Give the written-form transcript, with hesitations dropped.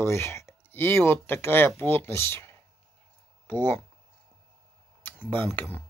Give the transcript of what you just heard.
И вот такая плотность по банкам.